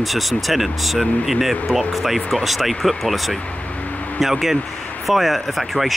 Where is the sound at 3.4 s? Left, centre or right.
Left.